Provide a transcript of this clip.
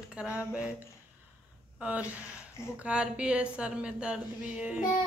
खराब है और बुखार भी है, सर में दर्द भी है।